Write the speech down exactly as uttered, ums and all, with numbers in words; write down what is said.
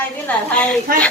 นี่แหละไทย